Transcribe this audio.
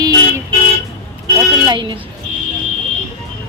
অটোর লাইনের।